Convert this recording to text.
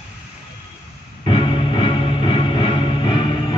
(no speech)